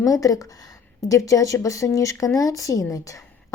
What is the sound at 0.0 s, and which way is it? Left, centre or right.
Speech, left.